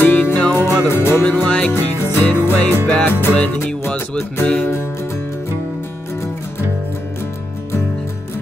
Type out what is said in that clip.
Need no other woman like he did way back when he was with me.